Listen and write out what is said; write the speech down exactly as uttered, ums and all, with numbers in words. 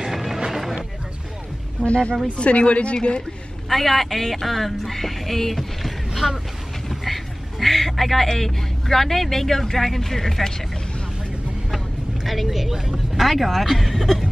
Whenever we see Sydney, what did you get? I got a um a pom I got a grande mango dragon fruit refresher. I didn't get anything. I got.